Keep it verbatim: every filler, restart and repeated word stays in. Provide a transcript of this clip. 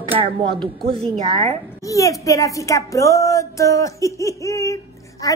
Colocar modo cozinhar e esperar ficar pronto. Ai,